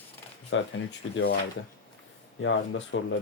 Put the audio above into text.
Zaten 3 video vardı. Yarın da soruları.